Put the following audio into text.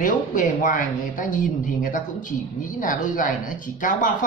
Nếu bề ngoài người ta nhìn thì người ta cũng chỉ nghĩ là đôi giày nó chỉ cao 3 phân.